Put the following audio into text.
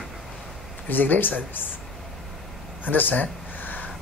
It's a great service. Understand?